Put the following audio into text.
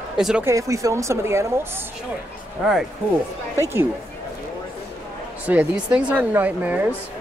Is it okay if we film some of the animals? Sure. All right, cool. Thank you. So yeah, these things are nightmares.